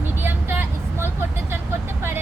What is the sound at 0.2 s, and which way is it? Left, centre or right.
Vehicle, right.